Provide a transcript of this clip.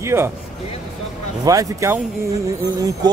Aqui, ó. Vai ficar um.